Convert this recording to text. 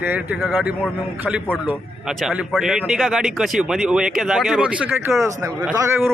ते एर्टिगा गाडीमुळे मी मग खाली पडलो. खाली पडल्यानंतर एर्टिगा गाडी कशी म्हणजे एका जागेवर होती? पाठीमागचं काही कळच नाही, जागेवर.